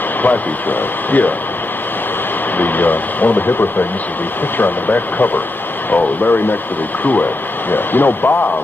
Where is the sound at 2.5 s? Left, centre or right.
Left.